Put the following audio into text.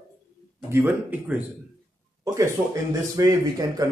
given equation. Okay, so in this way we can